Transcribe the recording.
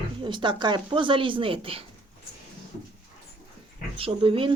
І ось така позалізнити, щоб він.